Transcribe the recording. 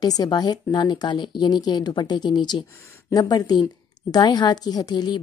से बाहर ना निकाले, यानी कि दुपट्टे के नीचे। नंबर 3, दाएं हाथ की हथेली।